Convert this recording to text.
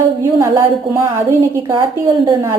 View நல்லா இருக்குமா. அதுவும் இன்னைக்கு கார்த்திகல்ன்றனால.